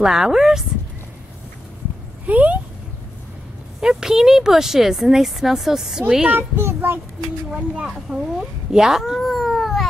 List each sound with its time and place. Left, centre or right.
0.0 s speech: centre
2.2 s a sound: right
3.8 s speech: centre
6.2 s a child's voice: right
6.6 s a sound: right
7.5 s speech: centre